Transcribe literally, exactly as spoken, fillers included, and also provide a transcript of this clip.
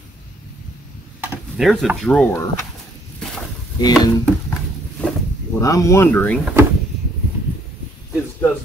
There's a drawer in what I'm wondering is, does